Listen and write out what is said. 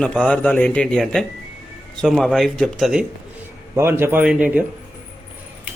పదార్థాలు ఏంటేంటి అంటే, సో మా వైఫ్ చెప్తుంది. భవన్ చెప్పావు ఏంటేంటి?